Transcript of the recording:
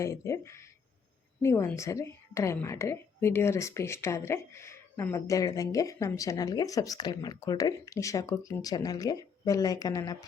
ಇದೆ. ನೀವು ಒಂದ್ಸರಿ ಟ್ರೈ ಮಾಡಿರಿ. ವಿಡಿಯೋ ರೆಸಿಪಿ ಇಷ್ಟ ಆದರೆ ನಮ್ಮ ಮೊದಲೇ ಹೇಳ್ದಂಗೆ ನಮ್ಮ ಚಾನಲ್ಗೆ ಸಬ್ಸ್ಕ್ರೈಬ್ ಮಾಡಿಕೊಳ್ರಿ. ನಿಶಾ ಕುಕ್ಕಿಂಗ್ ಚಾನಲ್ಗೆ ಬೆಲ್ಲೈಕನನ್ನು.